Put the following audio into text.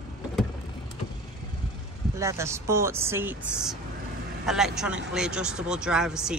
Leather sports seats, electronically adjustable driver seat.